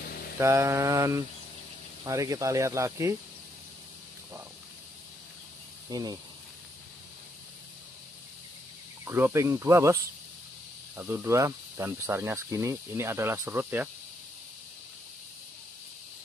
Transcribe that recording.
Dan mari kita lihat lagi. Wow. Ini grouping 2 bos. 1, 2, dan besarnya segini. Ini adalah serut ya.